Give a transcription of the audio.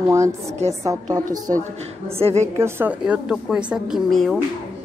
Antes, que é salto alto. Você vê que eu tô com esse aqui meu.